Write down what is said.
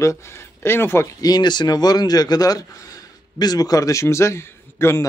En ufak iğnesine varıncaya kadar biz bu kardeşimize gönderdik.